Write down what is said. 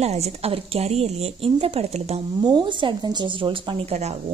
அஜித் அவர் கேரியர்லயே இந்த படத்துல தான் மோஸ்ட் அட்வென்ச்சரஸ் ரோல்ஸ் பண்ணிக்கதாகவும்.